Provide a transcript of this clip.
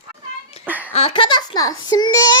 Arkadaşlar, şimdi.